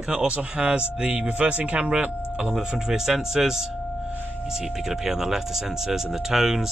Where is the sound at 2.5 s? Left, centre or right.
Centre.